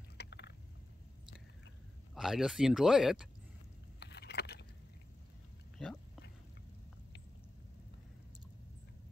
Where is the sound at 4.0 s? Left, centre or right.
Left.